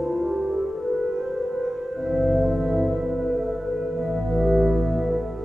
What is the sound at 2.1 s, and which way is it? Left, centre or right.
Music, centre.